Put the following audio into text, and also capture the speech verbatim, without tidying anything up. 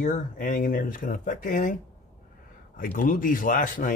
Here, anything in there that's gonna affect anything. I glued these last night.